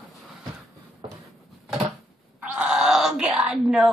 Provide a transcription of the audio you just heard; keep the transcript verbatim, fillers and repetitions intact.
Oh, God, no.